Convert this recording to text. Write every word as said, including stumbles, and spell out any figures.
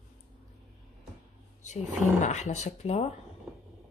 شايفين ما أحلى شكلها.